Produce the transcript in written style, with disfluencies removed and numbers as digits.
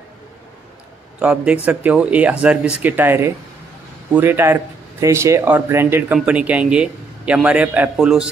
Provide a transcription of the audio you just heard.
तो आप देख सकते हो ये 1020 के टायर है, पूरे टायर फ्रेश है और ब्रांडेड कंपनी के आएंगे, MRF, Apollo,